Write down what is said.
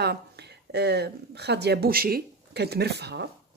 خاضيه boucher، كانت مرفهه.